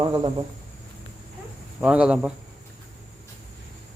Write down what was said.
లోనకి వెళ్దాంపా, లోనకి వెళ్దాంపా.